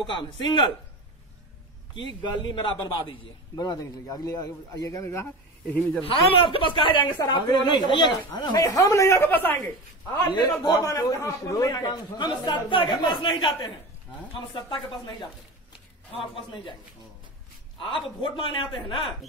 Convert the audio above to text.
काम है सिंगल कि गली मेरा बनवा दीजिए। बनवा देंगे, चलिए अगले आइएगा ना रहा इसी में जब हम आपके पास कहाँ जाएंगे सर? आप नहीं, आइएगा, नहीं, हम नहीं आपके पास आएंगे। आप मेरे पास वोट मांगने आते हैं, हम आपके पास नहीं आएंगे। हम सत्ता के पास नहीं जाते हैं, हम सत्ता के पास नहीं जाते हैं, हम आपके पास नहीं जाएंगे। आप वोट मांगने आते हैं ना।